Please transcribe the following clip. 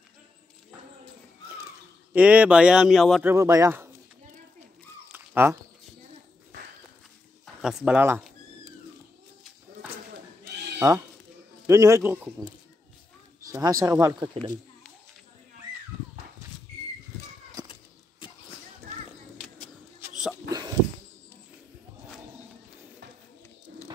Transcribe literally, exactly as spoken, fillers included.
Eh, baya mi awat baya. Ah? Kas balala. Ah? Doni hai gurku. Sahasar walu kakedan. Sa.